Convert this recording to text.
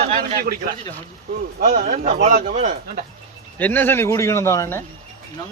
அதான் என்ன பழக்கம் என்ன? என்ன சொல்லி குடிக்கணும் தானே?